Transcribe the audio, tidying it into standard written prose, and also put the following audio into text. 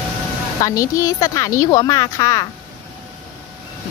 ตอนนี้ที่สถานีหัวหมากค่ะ